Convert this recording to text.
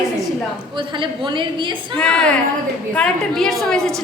এসেছিলাম। ও তাহলে বোনের বিয়ের সময়? হ্যাঁ, কার একটা বিয়ের সময় এসেছিলাম।